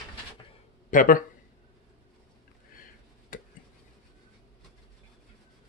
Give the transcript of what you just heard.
Pepper.